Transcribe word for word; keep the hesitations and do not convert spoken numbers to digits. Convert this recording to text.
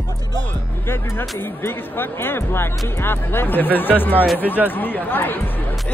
What you doing? You can't do nothing. He's big as fuck and black. He athletic. If it's just my, if it's just me, I can't do shit.